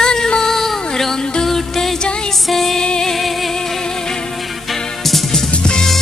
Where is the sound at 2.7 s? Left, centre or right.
Left.